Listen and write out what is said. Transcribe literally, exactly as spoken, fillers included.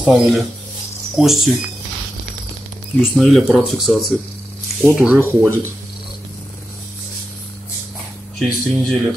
Ставили кости и установили аппарат фиксации. Кот уже ходит. Через три недели.